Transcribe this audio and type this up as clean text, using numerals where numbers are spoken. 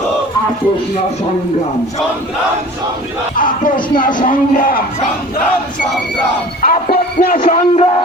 আপোষ না সংগ্রাম, আপোষ না সংগ্রাম, আপোষ না সংগ্রাম।